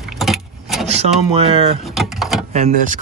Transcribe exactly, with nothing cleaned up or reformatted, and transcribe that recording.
Somewhere in this.